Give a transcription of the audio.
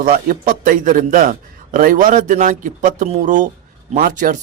25ರಿಂದ ರವಿವಾರ ದಿನಾಂಕ 23 ಮಾರ್ಚ್.